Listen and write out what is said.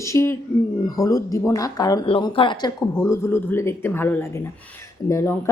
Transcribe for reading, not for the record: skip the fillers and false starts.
বেশি হলুদ দিব না, কারণ লঙ্কার আচার খুব হলুদ হলুদ হলে দেখতে ভালো লাগে না। লঙ্কা।